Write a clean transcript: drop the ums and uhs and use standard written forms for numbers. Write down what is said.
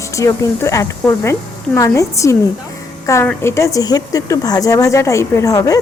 মিষ্টিও কিন্তু অ্যাড করবেন, মানে চিনি, কারণ এটা যেহেতু একটু ভাজা ভাজা টাইপের হবে।